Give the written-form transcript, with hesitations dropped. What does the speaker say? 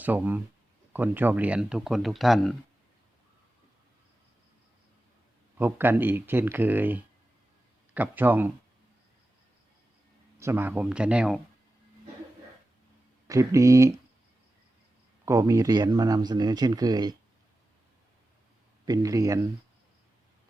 สมคนชอบเหรียญทุกคนทุกท่าน พบกันอีกเช่นเคย กับช่อง สมาคมชาแนล คลิปนี้ก็มีเหรียญมานำเสนอเช่นเคย เป็นเหรียญ